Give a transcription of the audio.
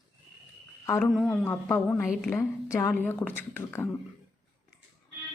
அருணும் அவங்க அப்பாவும் நைட்டில் ஜாலியாக குடிச்சிக்கிட்டு இருக்காங்க.